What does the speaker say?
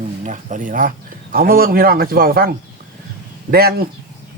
นะตอนนี้นะเอามาเบิ่งพี่น้องกันสิบอกให้ฟัง แดง